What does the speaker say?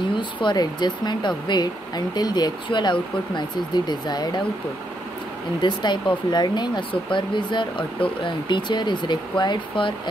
Used for adjustment of weight until the actual output matches the desired output. In this type of learning, a supervisor or teacher is required for